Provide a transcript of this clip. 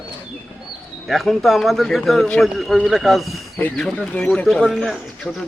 এখন তো আমাদের ভিতর ওইগুলো কাজ করতে পারি না।